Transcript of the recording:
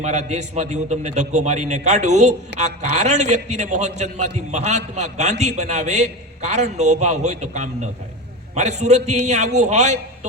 મારા દેશમાંથી હું તમને ધક્કો મારીને કાઢું. આ કારણ વ્યક્તિને મોહનચંદમાંથી મહાત્મા ગાંધી બનાવે. કારણનો અભાવ હોય તો કામ ન થાય. મારે સુરતથી અહીંયા આવવું હોય તો.